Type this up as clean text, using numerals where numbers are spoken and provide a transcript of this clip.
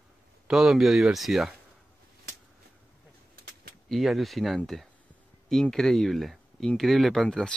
Todo en biodiversidad. Y alucinante. Increíble, increíble plantación.